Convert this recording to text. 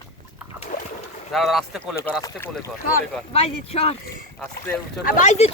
দাঁড়া, আস্তে কোলে কর, আস্তে কোলে কর, কোলে কর। বাইজি সর। আস্তে উঁচু কর। বাইজি।